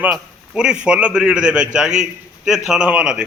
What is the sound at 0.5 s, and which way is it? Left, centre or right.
A man's voice, centre.